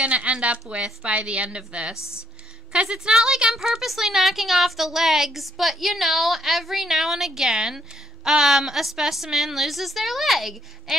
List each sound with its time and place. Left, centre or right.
0.0 s a woman's voice: right
2.0 s speech: left
2.7 s a woman's voice: centre